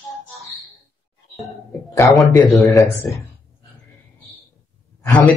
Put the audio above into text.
কামড় দিয়ে ধরে রাখছে। আমি।